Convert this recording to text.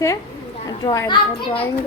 Drawing.